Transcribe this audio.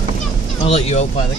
I'll let you out by the